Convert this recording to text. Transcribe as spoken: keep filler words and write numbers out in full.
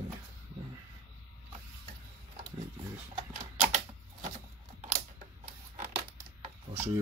I'll show you.